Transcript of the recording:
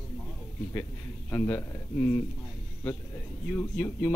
Okay, and but you.